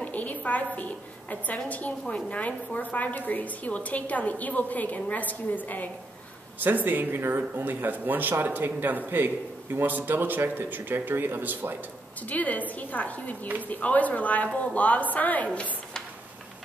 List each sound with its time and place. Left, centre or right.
0.0 s a sound: left
0.7 s a woman's voice: left
6.6 s speech: right
12.2 s a woman's voice: left